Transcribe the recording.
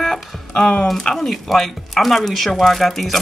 I don't even like, I'm not really sure why I got these. I'm